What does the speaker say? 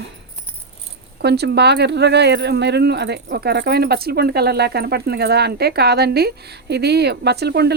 కొంచెం బాగా ఎర్రగా ఎర్ర మెరూన్, అదే ఒక రకమైన బచ్చల పండు కలర్ లాగా కనపడుతుంది కదా, అంటే కాదండి, ఇది బచ్చల పండు.